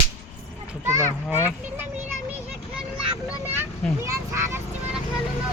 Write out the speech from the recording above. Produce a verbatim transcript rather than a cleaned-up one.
तर तुला हा. रात्री ना मीरा मी हे खेळू लागलो ना, हम्म. मीरा सारच मला खेळू.